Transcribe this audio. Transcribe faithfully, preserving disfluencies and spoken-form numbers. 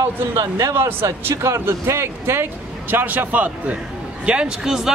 Altında ne varsa çıkardı, tek tek çarşafa attı. Genç kızlar.